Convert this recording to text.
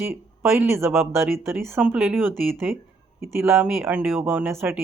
पहिली जबाबदारी तरी संपलेली होती इथे, की तिला आम्ही अंडी उबवण्यासाठी.